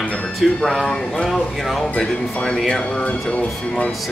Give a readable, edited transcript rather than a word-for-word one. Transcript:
Number 2 brown, well, you know, they didn't find the antler until a few months,